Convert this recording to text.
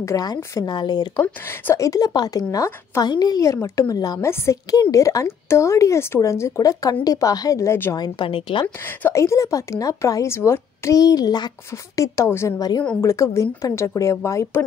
Grand finale இருக்கும். So இதில் பார்த்தீங்கன்னா ஃபைனல் இயர் மட்டும் இல்லாமல் second year and third year ஸ்டூடெண்ட்ஸும் கூட கண்டிப்பாக இதில் ஜாயின் பண்ணிக்கலாம். ஸோ இதில் பார்த்தீங்கன்னா ப்ரைஸ் ஒர்த் 3,50,000 வரையும் உங்களுக்கு வின் பண்ணுறக்கூடிய வாய்ப்பு.